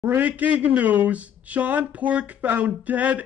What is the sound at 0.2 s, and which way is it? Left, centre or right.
Speech, right.